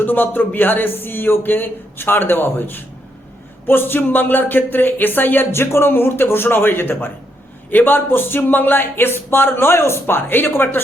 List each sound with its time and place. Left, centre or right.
0.0 s speech: left